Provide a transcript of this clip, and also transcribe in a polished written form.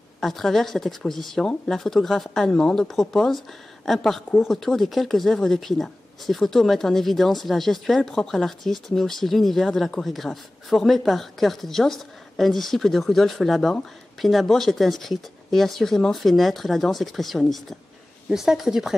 À travers cette exposition, la photographe allemande propose un parcours autour des quelques œuvres de Pina. Ces photos mettent en évidence la gestuelle propre à l'artiste, mais aussi l'univers de la chorégraphe. Formée par Kurt Jooss, un disciple de Rudolf Laban, Pina Bausch est inscrite et assurément fait naître la danse expressionniste. Le Sacre du